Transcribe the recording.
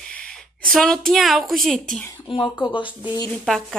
Só não tinha álcool, gente. Um álcool que eu gosto de limpar a